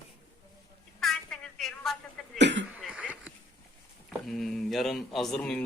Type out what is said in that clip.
İsterseniz yarın başlatabiliriz süreci. Yarın hazır mıyım?